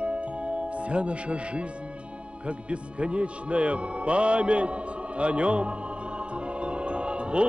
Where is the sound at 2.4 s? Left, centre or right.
Right.